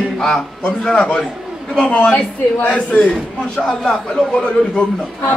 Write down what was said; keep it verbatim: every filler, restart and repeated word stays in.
Ah, kọmíṣánná kọ́ ni nígbà máa wá ní ẹsẹ̀ mọ́ṣáláà pẹ̀lú ọ̀pọ̀lọpọ̀ yóò di gómìnà.